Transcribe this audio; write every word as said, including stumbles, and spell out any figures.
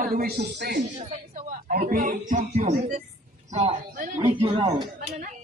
How do we sustain our being champion sa regional?